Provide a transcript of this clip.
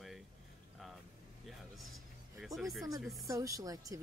Yeah, it was, like I said, a great What was some of the experience. social activities?